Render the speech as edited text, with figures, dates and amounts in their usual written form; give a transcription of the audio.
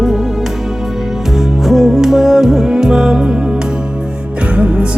고마운 맘.